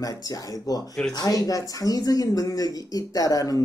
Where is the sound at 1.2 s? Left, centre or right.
Left.